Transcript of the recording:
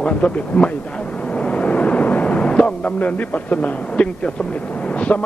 ความสำเร็จไม่ได้ ต้องดำเนินวิปัสสนาจึงจะสำเร็จส